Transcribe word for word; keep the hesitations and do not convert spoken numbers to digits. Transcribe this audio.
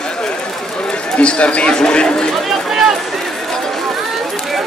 Is daarmee voorin.